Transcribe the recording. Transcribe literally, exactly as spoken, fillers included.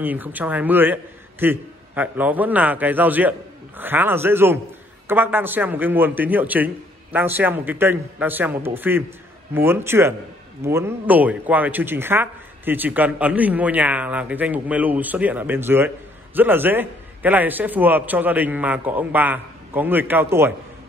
hai không hai mươi ấy, thì đấy, nó vẫn là cái giao diện khá là dễ dùng. Các bác đang xem một cái nguồn tín hiệu chính, đang xem một cái kênh, đang xem một bộ phim, muốn chuyển, muốn đổi qua cái chương trình khác thì chỉ cần ấn hình ngôi nhà là cái danh mục menu xuất hiện ở bên dưới, rất là dễ. Cái này sẽ phù hợp cho gia đình mà có ông bà, có người cao tuổi.